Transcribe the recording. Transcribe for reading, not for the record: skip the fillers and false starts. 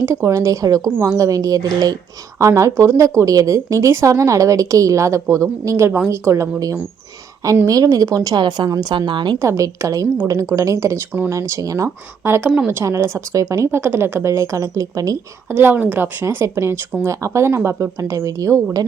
அனைத்து குழந்தைகளுக்கும் வாங்க வேண்டியதில்லை. ஆனால் பொருந்தக்கூடியது நிதி சார்ந்த நடவடிக்கை இல்லாத போதும் நீங்கள் வாங்கிக் கொள்ள முடியும். அண்ட் மேலும் இது போன்ற அரசாங்கம் சார்ந்த அனைத்து அப்டேட்களையும் உடனுக்குடனே தெரிஞ்சுக்கணும்னு நினச்சிங்கன்னா மறக்காம நம்ம சேனலை சப்ஸ்கிரைப் பண்ணி பக்கத்தில் இருக்க பெல் ஐக்கானை கிளிக் பண்ணி அதில் அவளுங்கிற ஆப்ஷனை செட் பண்ணி வச்சுக்கோங்க. அப்போ தான் நம்ம அப்லோட் பண்ணுற வீடியோ உடனே.